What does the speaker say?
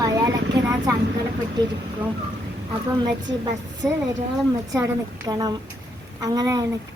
പോയാലൊക്കെ ഞാൻ സങ്കടപ്പെട്ടിരിക്കും. അപ്പം ഉമ്മച്ചി ബസ് വരുവോളം ഉമ്മച്ചി അവിടെ നിൽക്കണം. അങ്ങനെയാണ്.